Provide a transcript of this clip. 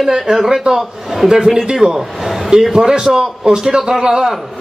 El reto definitivo. Y por eso os quiero trasladar.